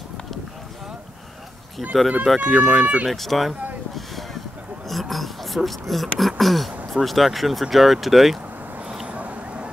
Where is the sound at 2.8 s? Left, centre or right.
Right.